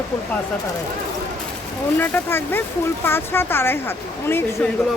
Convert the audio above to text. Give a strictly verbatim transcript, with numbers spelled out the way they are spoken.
ফুল পাঁচ হাত আড়াই হাত। ওড়নাটা থাকবে ফুল পাঁচ হাত আড়াই হাত, অনেক সুন্দর। এই যে এগুলো।